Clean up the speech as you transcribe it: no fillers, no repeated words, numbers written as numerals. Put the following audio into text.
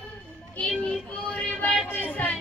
किं कुर्वत।